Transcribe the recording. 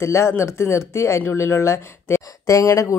നിർത്തി നിർത്തി അതിന്റെ ഉള്ളിലുള്ള തേങ്ങയുടെ.